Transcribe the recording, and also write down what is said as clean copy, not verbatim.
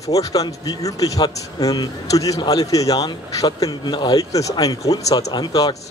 Vorstand, wie üblich, hat zu diesem alle 4 Jahren stattfindenden Ereignis einen Grundsatzantrag.